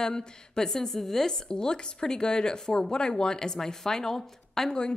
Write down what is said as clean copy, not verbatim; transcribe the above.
But since this looks pretty good for what I want as my final, I'm going